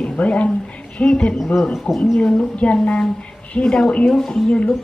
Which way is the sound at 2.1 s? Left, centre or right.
Left.